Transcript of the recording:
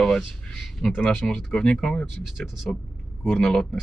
To naszym użytkownikom. I oczywiście to są górnolotne.